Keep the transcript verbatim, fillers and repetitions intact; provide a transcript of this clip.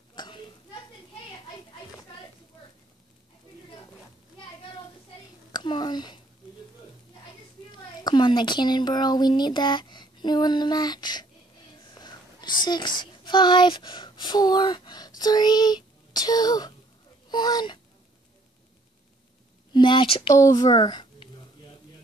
Nothing. Hey, I, I just got it to work. I figured out. Yeah, I got all the settings. Come on. Yeah, I just realized. Come on, that cannon barrel. We need that. We win the match. Six, five, four, three, two, one. Match over.